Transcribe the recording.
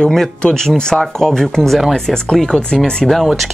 Eu meto todos num saco, óbvio que uns eram SS Click, outros Imensidão, outros.